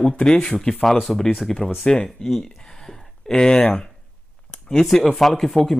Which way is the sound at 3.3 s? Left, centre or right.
Left.